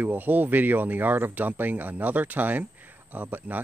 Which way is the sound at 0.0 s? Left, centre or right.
Right.